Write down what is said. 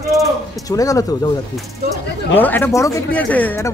চলে গেল তো জগদ্ধাত্রী। একটা বড় কেক নিয়েছে, একটা।